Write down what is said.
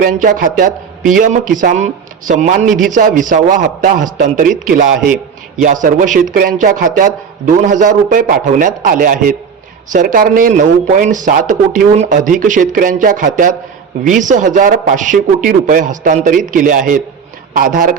शेतकऱ्यांच्या खात्यात PM किसान सन्मान निधीचा 20वा हप्ता हस्तांतरित केला आहे. या सर्व शेतकऱ्यांच्या खात्यात 2000 रुपये पाठवण्यात आले आहेत. सरकारने 9.7 कोटीहून अधिक शेतकऱ्यांच्या खात्यात 20,500 कोटी रुपये हस्तांतरित केले आहेत. आधार.